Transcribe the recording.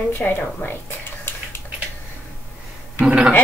I don't like. Why not?